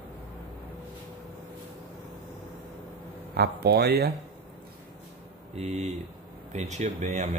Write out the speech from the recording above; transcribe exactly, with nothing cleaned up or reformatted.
Apoia e penteia bem a